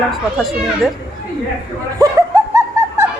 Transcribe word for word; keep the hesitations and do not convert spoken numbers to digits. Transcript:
কথা শুনে ওদের।